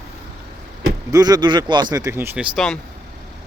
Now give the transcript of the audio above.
Дуже-дуже класний технічний стан.